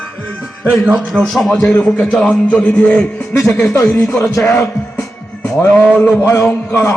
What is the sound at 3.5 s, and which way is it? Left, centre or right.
Speech, left.